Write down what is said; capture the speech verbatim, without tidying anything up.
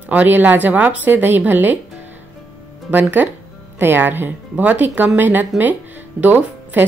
और ये लाजवाब से दही भल्ले बनकर तैयार हैं। बहुत ही कम मेहनत में दो।